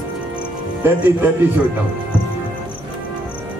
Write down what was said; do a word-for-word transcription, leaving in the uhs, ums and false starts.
तैतीस तैतीस योजना।